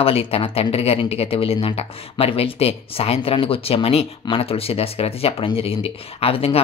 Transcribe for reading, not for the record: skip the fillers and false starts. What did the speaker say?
తన తండ్రి గారింటికి అయితే వెళ్ళిందంట. మరి వెళ్తే సాయంత్రానికి వచ్చేయమని మన తులసిదాస్ గారు అయితే చెప్పడం జరిగింది. ఆ విధంగా.